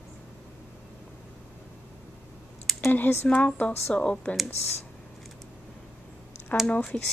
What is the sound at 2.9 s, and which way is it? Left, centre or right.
Speech, left.